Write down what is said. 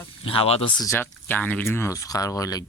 Hava da sıcak yani bilmiyoruz kargoyla.